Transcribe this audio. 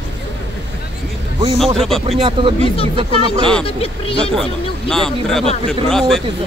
Нам Ви можете треба прийняти лобістські законопроекти. Не треба. Нам треба Які будуть прибрати підтримувати.